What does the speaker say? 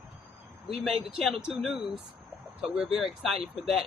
We made the Channel 2 News, so we're very excited for that.